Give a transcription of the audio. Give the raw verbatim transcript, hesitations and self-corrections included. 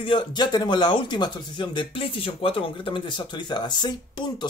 Ya tenemos la última actualización de PlayStation cuatro, concretamente se actualiza a la seis punto.